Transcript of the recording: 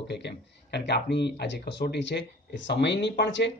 કે કેમ, કારણ કે આપણી આ જે કસોટી છે એ સમયની પણ છે.